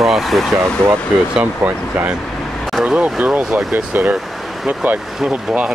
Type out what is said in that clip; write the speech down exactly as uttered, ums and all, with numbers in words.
Cross, which I'll go up to at some point in time. There are little girls like this that are look like little blonde.